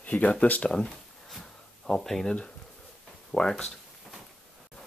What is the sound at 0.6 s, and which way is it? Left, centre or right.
Speech, centre.